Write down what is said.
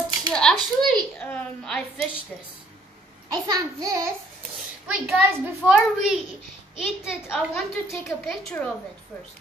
Actually, I fished this. I found this. Wait, guys, before we eat it, I want to take a picture of it first.